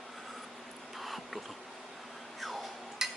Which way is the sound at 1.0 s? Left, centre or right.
Centre.